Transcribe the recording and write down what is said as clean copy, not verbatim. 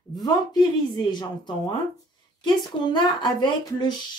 Vampirisé, j'entends. Hein. Qu'est-ce qu'on a avec le